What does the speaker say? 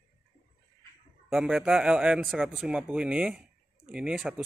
Lambretta LN 150 ini satu